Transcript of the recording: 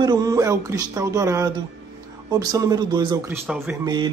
Número 1 é o cristal dourado. Opção número 2 é o cristal vermelho.